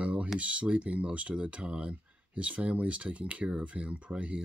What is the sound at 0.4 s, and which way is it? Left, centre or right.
Speech, right.